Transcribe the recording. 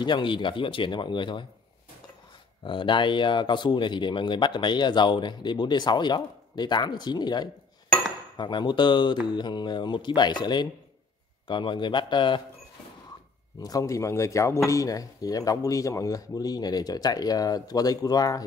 900.000 cả phí vận chuyển cho mọi người thôi. Đai cao su này thì để mọi người bắt cái máy dầu này, D4 D6 gì đó, D8 D9 gì đấy, hoặc là motor từ 1,7 kg trở lên. Còn mọi người bắt không thì mọi người kéo buli này thì em đóng buli cho mọi người, buli này để cho chạy qua dây curoa.